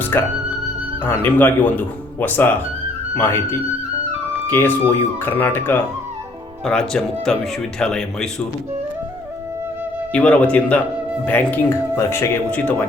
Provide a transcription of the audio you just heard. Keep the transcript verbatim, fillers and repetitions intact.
ನಮಸ್ಕಾರ. ನಿಮಗಾಗಿ ಒಂದು ಹೊಸ ಮಾಹಿತಿ. K S O U, Karnataka ರಾಜ್ಯ ಮುಕ್ತ ವಿಶ್ವವಿದ್ಯಾಲಯ, ಮೈಸೂರು ಇವರ ವತಿಯಿಂದ ಬ್ಯಾಂಕಿಂಗ್ ಪರೀಕ್ಷೆಗೆ ಉಚಿತವಾಗಿ.